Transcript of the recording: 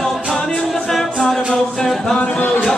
Panim v'cherpatamo cherpatamo.